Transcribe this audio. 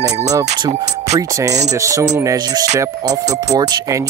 They love to pretend as soon as you step off the porch and